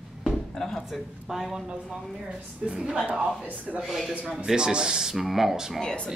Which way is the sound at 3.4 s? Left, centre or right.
Right.